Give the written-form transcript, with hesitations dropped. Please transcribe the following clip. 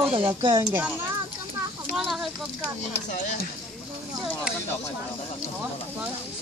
度有薑嘅。放落去個羹。